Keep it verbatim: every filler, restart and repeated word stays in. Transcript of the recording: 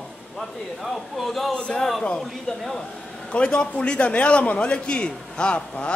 Lateral, pô, eu dou uma, uma Certo, ó. Polida nela. Como é que dá uma polida nela, mano? Olha aqui. Rapaz.